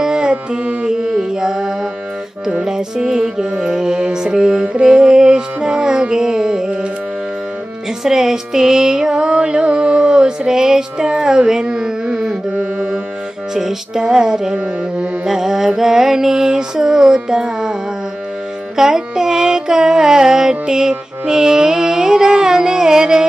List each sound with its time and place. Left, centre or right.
0.0 s carnatic music: right
0.8 s mantra: centre
4.8 s music: centre
8.0 s music: centre
11.6 s carnatic music: right
12.4 s music: right
13.6 s mantra: centre
18.8 s mantra: centre